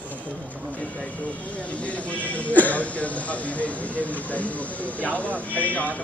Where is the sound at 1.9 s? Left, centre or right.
Left.